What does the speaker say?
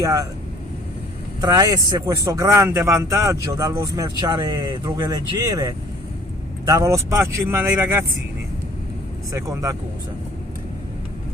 Traesse questo grande vantaggio dallo smerciare droghe leggere, dava lo spaccio in mano ai ragazzini, seconda accusa.